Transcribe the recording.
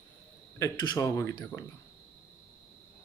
একটু সহযোগিতা করলাম।